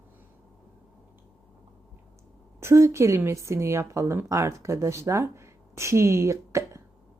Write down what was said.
T kelimesini yapalım arkadaşlar. Tiq.